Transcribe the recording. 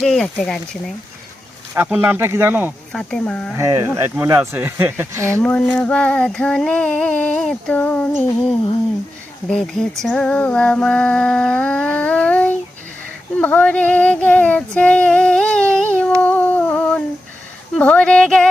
এই একটা গান শোনাই। আপুর নামটা কি জানো? ফাতেমা। হ্যাঁ, রাইট, মনে আছে। এমন বাঁধনে তুমি বেঁধেছ আমায়, ভরে গেছে এই মন, ভরে গেছে।